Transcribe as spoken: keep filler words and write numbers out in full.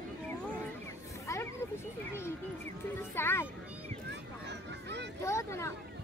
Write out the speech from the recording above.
I don't think the fishes will be eating. It's in the sand. Dirt.